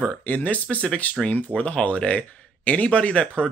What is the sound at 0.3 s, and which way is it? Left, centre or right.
Speech, left.